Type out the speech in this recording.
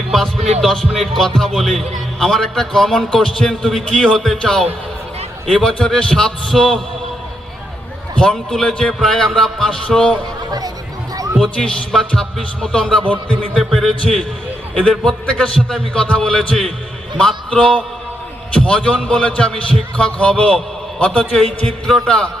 5 minute 10 minute কথা বলি। আমার একটা কমন কোশ্চেন, তুমি কি হতে চাও? এবছরে 700 ফর্ম তুলেছে, প্রায় আমরা 525 বা 26 মতো আমরা ভর্তি নিতে পেরেছি। এদের প্রত্যেকের সাথে আমি কথা বলেছি, মাত্র 6 জন বলেছে আমি শিক্ষক হব। অথচ এই চিত্রটা।